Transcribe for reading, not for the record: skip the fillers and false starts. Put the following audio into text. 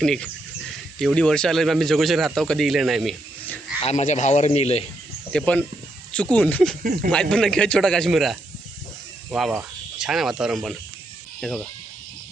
Picnic. एवढी वर्ष आलं आम्ही जोगेश्वर राहतो, कधी इले नाही मी. आज माझ्या भावावर मी इलय, ते पण चुकून. माहीत पण नाही की छोटा काश्मीर आहे. वा वा, छान आहे वातावरण पण. हे बघा.